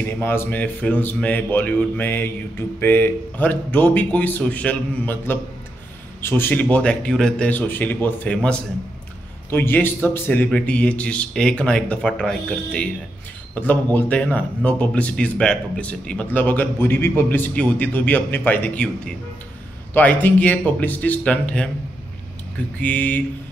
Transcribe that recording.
Cinemas में, films में, बॉलीवुड में, यूट्यूब पे, हर जो भी कोई सोशल, मतलब सोशली बहुत एक्टिव रहते हैं, सोशली बहुत फेमस हैं, तो ये सब सेलिब्रिटी ये चीज़ एक ना एक दफ़ा ट्राई करते ही है। मतलब वो बोलते हैं ना, no publicity is bad publicity। मतलब अगर बुरी भी पब्लिसिटी होती तो भी अपने फ़ायदे की होती है। तो I think ये पब्लिसिटी स्टंट है, क्योंकि।